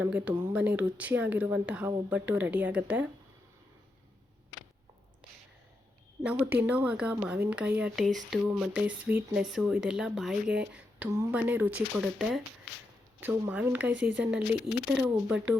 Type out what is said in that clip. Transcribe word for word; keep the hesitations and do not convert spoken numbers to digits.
ನಮಗೆ ತುಂಬಾ ರುಚಿಯಾಗಿರುವಂತಹ ಒಬ್ಬಟ್ಟು ರೆಡಿಯಾಗುತ್ತೆ. ನಾವು ತಿನ್ನೋವಾಗ ಮಾವಿನಕಾಯಿಯ ಟೇಸ್ಟು ಮತ್ತು ಸ್ವೀಟ್ನೆಸ್ಸು ಇದೆಲ್ಲ ಬಾಯಿಗೆ ತುಂಬಾ ರುಚಿ ಕೊಡುತ್ತೆ. ಸೊ ಮಾವಿನಕಾಯಿ ಸೀಸನ್ನಲ್ಲಿ ಈ ಥರ ಒಬ್ಬಟ್ಟು.